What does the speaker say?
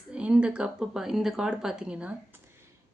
இந்த கார்டு பார்த்தீங்கன்னா.